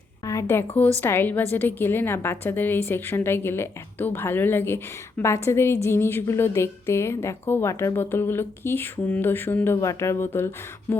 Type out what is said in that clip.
আর দেখো স্টাইল বাজারে গেলে না বাচ্চাদের এই সেকশনটায় গেলে এত ভালো লাগে বাচ্চাদের এই জিনিসগুলো দেখতে। দেখো ওয়াটার বোতলগুলো কি সুন্দর সুন্দর ওয়াটার বোতল।